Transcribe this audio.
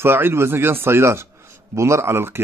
Fail veznine gelen sayılar. Bunlar alel.